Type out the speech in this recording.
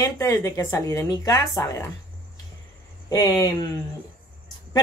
Desde que salí de mi casa, ¿verdad? Pero